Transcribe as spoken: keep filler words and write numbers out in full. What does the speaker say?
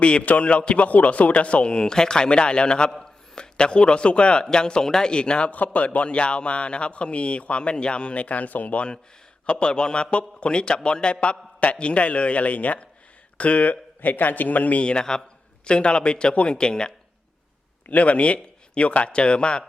บีบจนเราคิดว่าคู่ต่อสู้จะส่งให้ใครไม่ได้แล้วนะครับ แต่คู่ต่อสู้ก็ยังส่งได้อีกนะครับเขาเปิดบอลยาวมานะครับเขามีความแม่นยำในการส่งบอลเขาเปิดบอลมาปุ๊บคนนี้จับบอลได้ปั๊บแตะยิงได้เลยอะไรอย่างเงี้ย คือเหตุการณ์จริงมันมีนะครับ ซึ่งถ้าเราไปเจอพวกเก่งๆเนี่ย เรื่องแบบนี้มีโอกาสเจอมาก